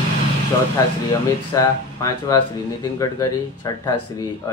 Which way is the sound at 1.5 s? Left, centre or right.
Centre.